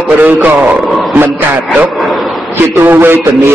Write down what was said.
ឬក៏មិនកើតទុក្ខ ជាតួវេទនា។